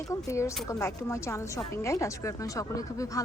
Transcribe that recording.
Viewers, welcome back to my channel Shopping Guide. আজকে আপনারা সকলে খুবই ভালো।